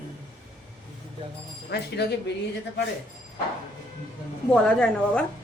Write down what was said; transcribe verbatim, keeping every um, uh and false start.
মানে সেটাকে বেরিয়ে যেতে পারে? বলা যায় না বাবা।